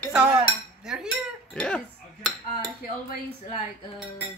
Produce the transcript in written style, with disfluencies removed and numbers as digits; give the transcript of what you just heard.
So they're here. Yeah. She always like.